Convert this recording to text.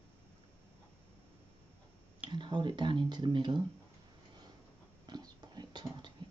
And hold it down into the middle. Let's pull it taut a bit.